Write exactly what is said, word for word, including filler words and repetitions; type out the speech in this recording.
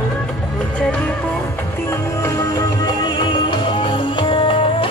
Jadi bukti.